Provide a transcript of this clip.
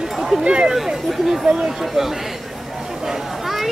You can use one of your chickens.